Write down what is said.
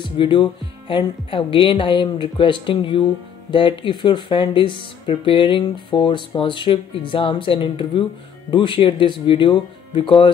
Video. And again I am requesting you that if your friend is preparing for sponsorship exams and interview, do share this video, because